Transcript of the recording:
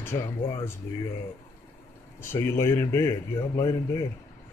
Time wisely. Say you're laying in bed. Yeah, I'm laying in bed.